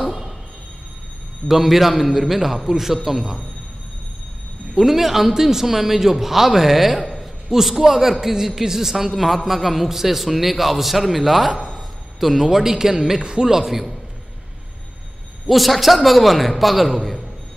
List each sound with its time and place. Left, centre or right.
0.0 s a sound: centre
1.5 s a man's voice: centre
4.7 s a man's voice: centre
15.4 s a man's voice: centre